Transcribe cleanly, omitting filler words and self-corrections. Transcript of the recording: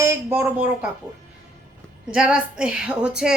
বড় বড় কাপড়। যারা হচ্ছে।